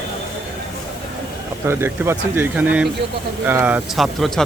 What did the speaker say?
আপনারা দেখতে পাচ্ছেন যে এখানে ছাত্রছাত্রী।